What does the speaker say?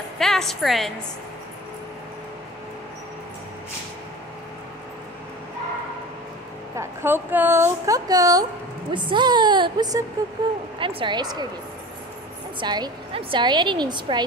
Fast friends. Got Coco. Coco, what's up? What's up, Coco? I'm sorry, I scared you. I'm sorry. I'm sorry. I didn't mean to surprise.